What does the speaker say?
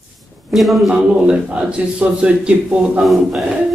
གཉིད་ལམ་ནང་ལོགས་ལ་ད་ཅིག་སོ་སོའི་སྐྱིད་པོ་དང་དཔེ།